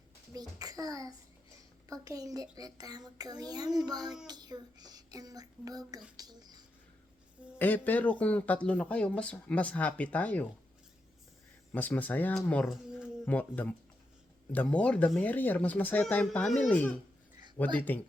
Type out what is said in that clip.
Because pagka hindi na tayo mag-Korean barbecue and mag-Burger King. Eh, pero kung tatlo na kayo, mas happy tayo. Mas masaya, the more, the merrier. Mas masaya tayong family. What do you think?